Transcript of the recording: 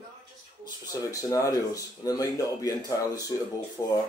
specific scenarios, and it might not be entirely suitable for